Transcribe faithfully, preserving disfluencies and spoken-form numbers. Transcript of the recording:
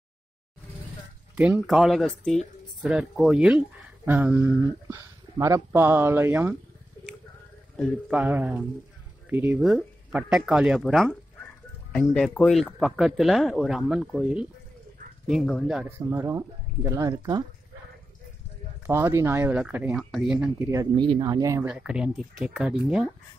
தென் காளகஸ்தீஸ்வரர் கோயில், மரப்பாளையம் இது ப பிரிவு, பட்டக்காளியாபுரம். இந்த கோயிலுக்கு பக்கத்தில் ஒரு அம்மன் கோயில். இங்கே வந்து அரச மரம் இதெல்லாம் இருக்கா. பாதி நியாய விலைக்கடையாம், அது என்னன்னு தெரியாது. மீதி நாலாயிரம் விலைக்கடையான்னு கேட்காதீங்க.